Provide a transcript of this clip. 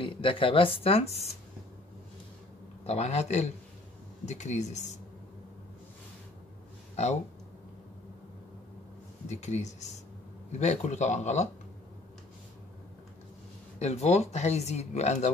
The capacitance طبعا هتقل، decreases أو decreases. الباقي كله طبعا غلط. الفولت هيزيد and the.